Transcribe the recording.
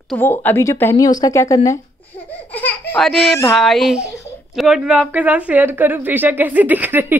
तो वो अभी जो पहनी है उसका क्या करना है? अरे भाई गॉड, मैं आपके साथ शेयर करूं प्रीशा कैसी दिख रही।